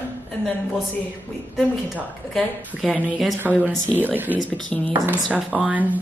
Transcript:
And then we'll see, then we can talk, okay? Okay, I know you guys probably want to see like these bikinis and stuff on.